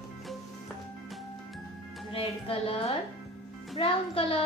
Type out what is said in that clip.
Red color, brown color.